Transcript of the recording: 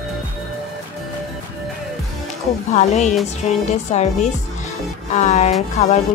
খুব ভালো এই রেস্টুরেন্টের সার্ভিস আর খাবারগুলো।